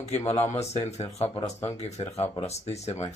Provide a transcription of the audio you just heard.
की मलामत से, इन फ़िरका परस्तों की फ़िरका परस्ती से।